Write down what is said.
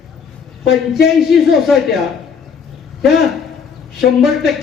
85 सोसायट्या ह्या 100%